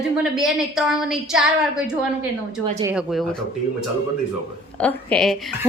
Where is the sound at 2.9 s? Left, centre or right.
Centre.